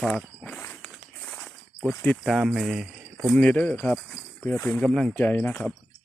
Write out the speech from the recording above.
ฝาก กดติดตามให้ผมเนเด้อครับ เพื่อเป็นกำลังใจนะครับ